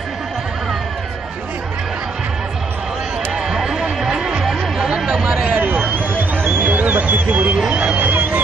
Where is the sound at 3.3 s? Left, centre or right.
Centre.